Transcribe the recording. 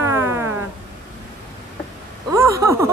Wow.